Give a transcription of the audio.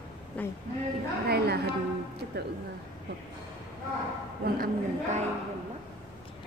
Đây là hình cái tượng Phật Quan Âm nhìn tay nhìn mắt.